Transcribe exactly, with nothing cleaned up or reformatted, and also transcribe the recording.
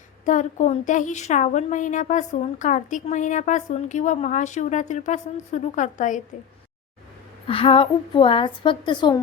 तर कोणत्याही श्रावण महिन्यापासून, कार्तिक महिन्यापासून किंवा महाशिवरात्रीपासून सुरू करता येते. हा उपवास फक्त सोम.